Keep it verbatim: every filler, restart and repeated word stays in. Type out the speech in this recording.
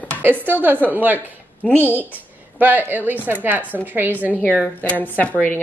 It still doesn't look neat, but at least I've got some trays in here that I'm separating.